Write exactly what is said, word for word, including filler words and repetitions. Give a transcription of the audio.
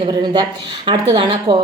പറയുന്നത്. അടുത്തതാണ്.